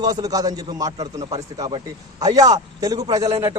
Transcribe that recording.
వాసులు కాదని చెప్పి మాట్లాడుతున్న పరిస్థితి. కాబట్టి అయ్యా తెలుగు ప్రజలైనటువంటి